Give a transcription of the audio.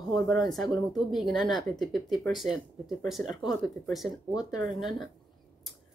Baron sagol mo tubig nana, 50-50%, 50% alcohol, 50% water nana.